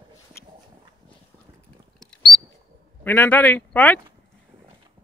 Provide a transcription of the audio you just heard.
Mina and Daddy, right?